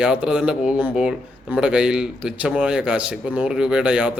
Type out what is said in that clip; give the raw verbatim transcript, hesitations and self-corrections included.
യാത്ര തന്നെ പോകുമ്പോൾ നമ്മുടെ കയ്യിൽ തുച്ഛമായ കാശ്, ഇപ്പോൾ നൂറ് രൂപയുടെ യാത്ര.